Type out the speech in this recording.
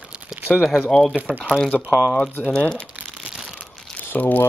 It says it has all different kinds of pods in it. So,